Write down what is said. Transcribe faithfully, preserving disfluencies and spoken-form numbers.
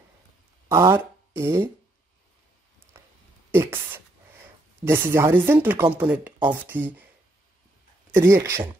R A X. This is the horizontal component of the reaction.